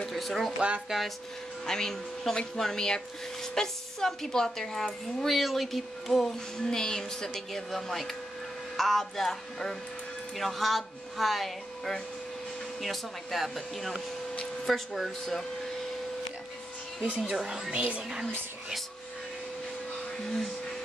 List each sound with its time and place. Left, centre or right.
0.1 s speech: centre
0.6 s speech: right
1.7 s a woman's voice: centre
4.8 s a woman's voice: centre
17.4 s speech: centre
17.6 s speech: right